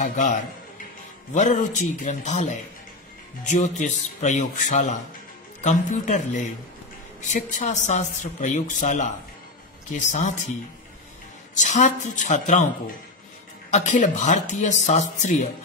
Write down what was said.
गार, वररुचि ग्रंथालय, ज्योतिष प्रयोगशाला, कंप्यूटर लैब, शिक्षा शास्त्र प्रयोगशाला के साथ ही छात्र छात्राओं को अखिल भारतीय शास्त्रीय